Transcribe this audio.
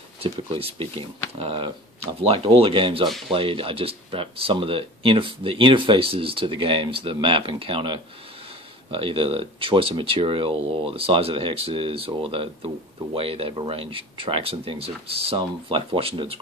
Typically speaking. I've liked all the games I've played. I just perhaps some of the interfaces to the games, the map and counter, either the choice of material or the size of the hexes or the way they've arranged tracks and things. Some, like Washington's